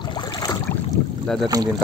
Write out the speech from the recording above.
Dadating din.